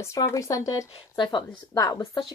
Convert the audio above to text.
Strawberry scented. So I thought that was such a